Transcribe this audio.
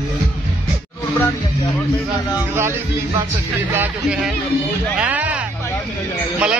गजाली सलीम साहब तशरीफ ला चुके हैं। मतलब।